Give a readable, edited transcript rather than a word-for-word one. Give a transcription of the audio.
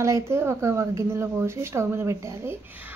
అయితే ఒక గిన్నెలో పోసి స్టవ్ మీద పెట్టాలి.